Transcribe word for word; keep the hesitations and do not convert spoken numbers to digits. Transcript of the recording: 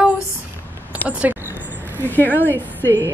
House. Let's take. You can't really see.